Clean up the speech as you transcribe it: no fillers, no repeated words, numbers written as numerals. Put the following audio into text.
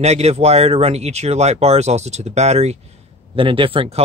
Negative wire to run to each of your light bars, also to the battery. Then a different